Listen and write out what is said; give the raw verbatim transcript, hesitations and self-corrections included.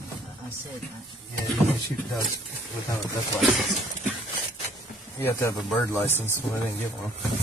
I said, I, Yeah, you can't shoot ducks without a duck license. You have to have a bird license. Well, I didn't get one.